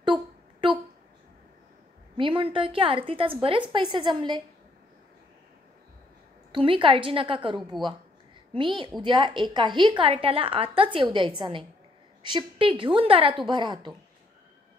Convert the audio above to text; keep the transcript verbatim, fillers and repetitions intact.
टुप टुप. मी म्हणतोय की आरतीत आज बरेच पैसे जमले. तुम्ही काळजी नका करू बुवा, मी उद्या एकाही कार्ट्याला आतच येऊ द्यायचा नाही. शिपटी घेऊन दारात उभा राहतो.